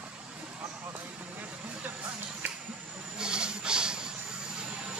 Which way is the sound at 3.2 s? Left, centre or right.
Right.